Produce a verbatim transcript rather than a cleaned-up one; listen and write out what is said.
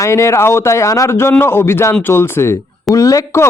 আইনের আওতায় আনার জন্য অভিযান চলছে। উল্লেখ্য।